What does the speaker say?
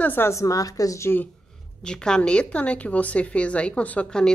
Todas as marcas de caneta, né, que você fez aí com sua caneta.